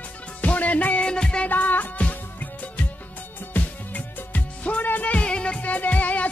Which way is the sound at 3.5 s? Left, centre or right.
Left.